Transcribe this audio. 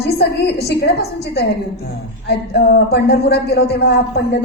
माझी सगळी शिकण्यापासूनची तयारी होती. पंढरपुरात गेलो तेव्हा पहिल्या.